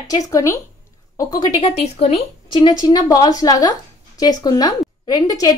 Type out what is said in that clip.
చేసుకొని ఒక్కొక్కటిగా తీసుకొని చిన్న చిన్న బాల్స్ లాగా చేసుకుందాం. రెండు చేతులు.